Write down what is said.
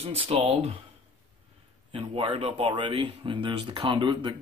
Installed and wired up already, and there's the conduit that